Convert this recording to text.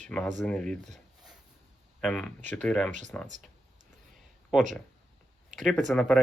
Магазини від М4, М16. Отже, кріпиться на передній.